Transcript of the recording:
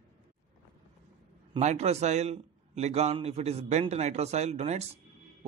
Nitrosyl ligand, if it is bent nitrosyl, donates